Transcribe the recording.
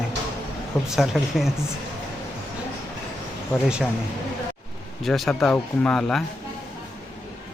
खूप सारा लेन्स, परेशानी. जस्ट आता उपमा आला.